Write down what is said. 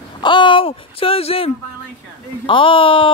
Oh, tourism. Oh.